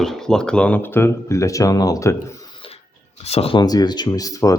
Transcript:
Laklanıbdır. Pilləkanın altı saxlancı yeri kimi istifadə.